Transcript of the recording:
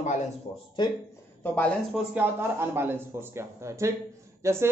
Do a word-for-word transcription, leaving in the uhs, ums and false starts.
Unbalance force, ठीक। तो balance force क्या होता है और अनबैलेंस फोर्स क्या होता है, ठीक। जैसे।